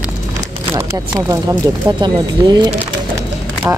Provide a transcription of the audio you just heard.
On a 420 grammes de pâte à modeler à